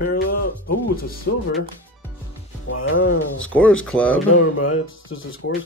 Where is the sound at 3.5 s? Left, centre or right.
Centre.